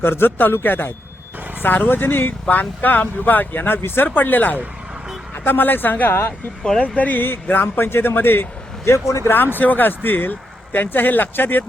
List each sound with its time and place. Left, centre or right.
0.0 s speech: left
6.6 s speech: centre
6.8 s speech: left
8.8 s speech: left
9.3 s speech: left